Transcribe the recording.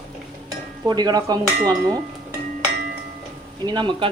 പൊടികളൊക്കെ മൂത്ത് വന്നു. ഇനി നമുക്ക്